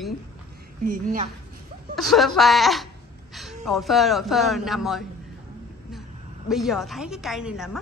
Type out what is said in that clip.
Nghiện ngập. Phê pha. Rồi phê rồi, phê rồi, nằm rồi. Bây giờ thấy cái cây này là mắt.